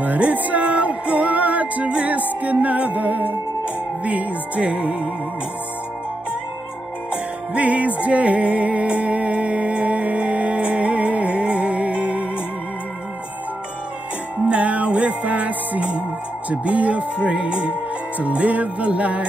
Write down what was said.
But it's so hard to risk another these days. These days. Now if I seem to be afraid to live the life.